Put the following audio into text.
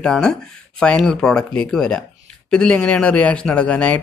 ആണ് ഫൈനൽ പ്രോഡക്റ്റിലേക്ക് വരിക. അപ്പോൾ ഇതിലെങ്ങനെയാണ് റിയാക്ഷൻ നടക്കുക?